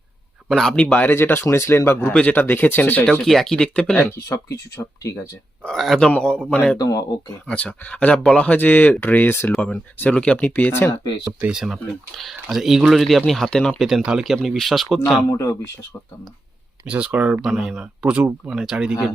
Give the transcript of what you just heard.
মানে আপনি বাইরে যেটা শুনেছিলেন বা গ্রুপে যেটা দেখেছেন সেটাও কি একই দেখতে পেলেন? একই, সবকিছু সব ঠিক আছে। একদম মানে একদম ওকে। আচ্ছা আচ্ছা, বলা হয় যে ড্রেস পাবেন, সেগুলো কি আপনি পেয়েছেন? হ্যাঁ, পেয়েছি। পেয়েছেন আপনি। আচ্ছা, এইগুলো যদি আপনি হাতে না পেতেন তাহলে কি আপনি বিশ্বাস করতেন? না, মোটেও বিশ্বাস করতাম না। বিশ্বাস করার মানে না, প্রচুর মানে চারিদিকে। হ্যাঁ।